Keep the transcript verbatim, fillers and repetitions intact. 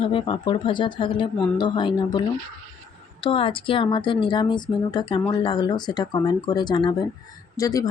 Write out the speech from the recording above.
পাঁপড় ভাজা থাকলে মন্দ হয় না বলুন। তো আজকে আমাদের নিরামিষ মেনুটা কেমন লাগলো সেটা কমেন্ট করে জানাবেন। যদি।